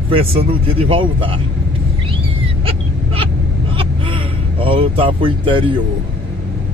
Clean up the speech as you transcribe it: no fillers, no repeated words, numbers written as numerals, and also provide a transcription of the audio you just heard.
Pensando no dia de voltar. Voltar pro interior.